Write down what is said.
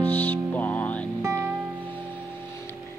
Spawned.